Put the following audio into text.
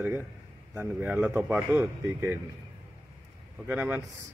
దాన్ని వేళ్లతో పాటు పీకేయండి. ఓకేనా ఫ్రెండ్స్?